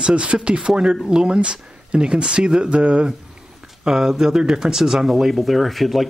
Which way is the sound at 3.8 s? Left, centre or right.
Centre.